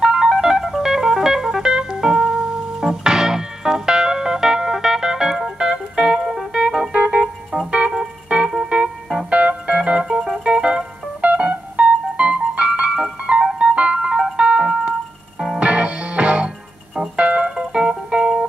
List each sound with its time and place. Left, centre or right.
0.0 s music: centre
7.0 s organ: right
7.5 s music: centre
9.3 s music: right
15.3 s music: centre
15.6 s music: right